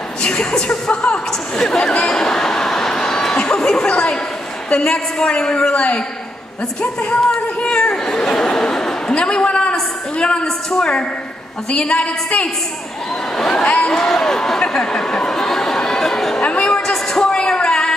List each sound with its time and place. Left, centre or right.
0.2 s speech: centre
3.9 s a woman's voice: left
6.8 s a sound: centre
10.8 s a woman's voice: left
13.5 s speech: left
16.3 s a sound: left